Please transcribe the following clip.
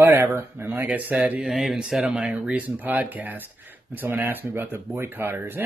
Whatever. And like I said, I even said on my recent podcast, when someone asked me about the boycotters,